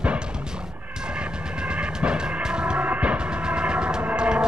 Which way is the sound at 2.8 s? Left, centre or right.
Right.